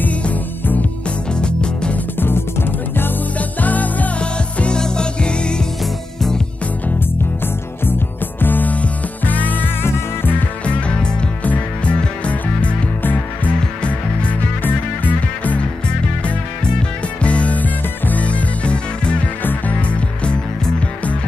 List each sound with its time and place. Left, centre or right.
0.0 s music: left
1.4 s music: centre
2.1 s music: left
3.3 s music: left
4.2 s music: left
8.4 s music: left
9.8 s music: left
10.6 s music: centre
14.6 s music: left
17.2 s music: left